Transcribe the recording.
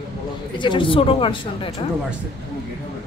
যেটা ছোট ভার্সনটা, এটা ছোট ভার্সন।